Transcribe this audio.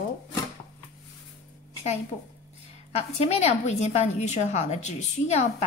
下一步，好，前面两步已经帮你预设好了，只需要把。